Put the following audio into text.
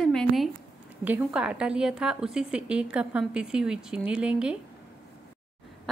मैंने गेहूं का आटा लिया था, उसी से 1 कप हम पिसी हुई चीनी लेंगे।